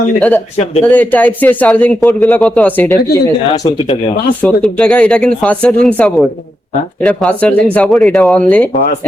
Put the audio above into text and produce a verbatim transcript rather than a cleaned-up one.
দাদা দাদা এই type C charging port গুলো কত আছে? এটা হ্যাঁ, সত্তর টাকা। সত্তর টাকা। এটা কিন্তু fast charging support, এটা fast charging support. এটা অনলি।